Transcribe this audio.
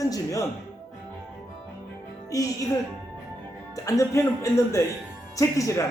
던지면 이걸 안전핀은 뺐는데 제끼질 않아.